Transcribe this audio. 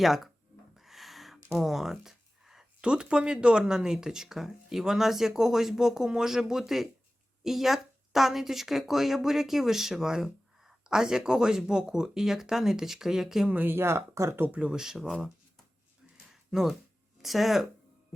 Як? От. Тут помідорна ниточка, і вона з якогось боку може бути і як та ниточка, якою я буряки вишиваю, а з якогось боку і як та ниточка, якими я картоплю вишивала. Ну, це.